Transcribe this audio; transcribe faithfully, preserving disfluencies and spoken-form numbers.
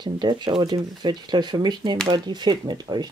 Den Detsch, aber den werde ich gleich für mich nehmen, weil die fehlt mir gleich.